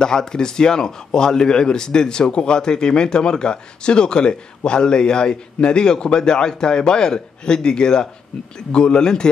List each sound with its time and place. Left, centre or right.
0.0 s speech: centre